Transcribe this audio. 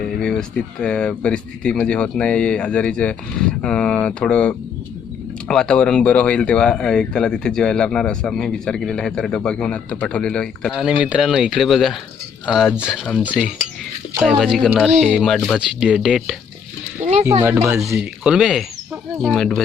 व्यवस्थित परिस्थिती म्हणजे होत नाही आजारीचे, थोडं वातावरण बरं होईल तेव्हा एकट्याला तिथे जेवायला लागणार असा मी विचार केलेला आहे. तर डबा घेऊन आत्ता पाठवलेलं एक. आणि मित्रांनो, इकडे बघा, आज आमचे काय भाजी करणार हे माठभाजी डेट. ही माठभाजी कोलबे, ही माठभाजी.